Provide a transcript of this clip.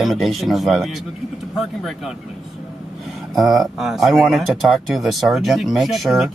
Intimidation or violence. Can you put the parking brake on, please? I wanted to talk to the sergeant and make sure.